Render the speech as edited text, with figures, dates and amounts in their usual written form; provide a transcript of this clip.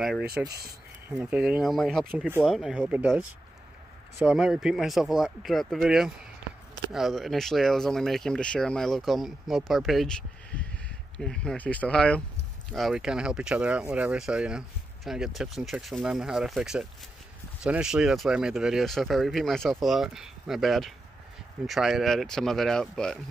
I researched, and I figured, you know, it might help some people out, and I hope it does. So I might repeat myself a lot throughout the video. Initially, I was only making them to share on my local Mopar page, Northeast Ohio. We kind of help each other out, whatever, so, you know, trying to get tips and tricks from them on how to fix it. So initially, that's why I made the video. So if I repeat myself a lot, my bad. And try to edit some of it out, but